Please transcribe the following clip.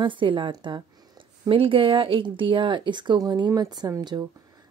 से लाता। मिल गया एक दिया, इसको गनीमत समझो।